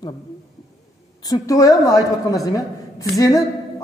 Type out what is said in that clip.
Түсінікті ғой, иә, мына айтып жатқан нәрсем, иә? Тізені.